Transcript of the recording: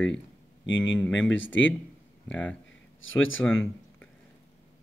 Union members did. Switzerland.